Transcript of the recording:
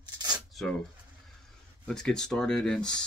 So let's get started and